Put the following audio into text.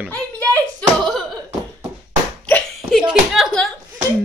¡Ay, mira esto!